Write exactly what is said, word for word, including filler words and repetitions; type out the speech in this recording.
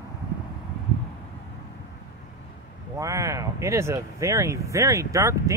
Wow, it is a very, very dark day.